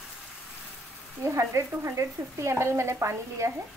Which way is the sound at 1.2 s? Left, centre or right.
Right.